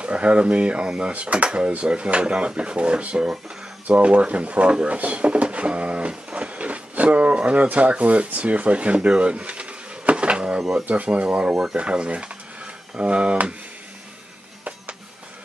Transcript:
Ahead of me on this because I've never done it before, so it's all work in progress. So I'm going to tackle it, see if I can do it, but definitely a lot of work ahead of me.